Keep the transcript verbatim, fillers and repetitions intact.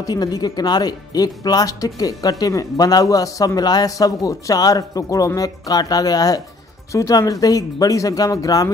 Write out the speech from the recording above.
नदी के किनारे एक प्लास्टिक के कट्टे में बंधा हुआ शव मिला है। शव को चार टुकड़ों में काटा गया है। सूचना मिलते ही बड़ी संख्या में ग्रामीण।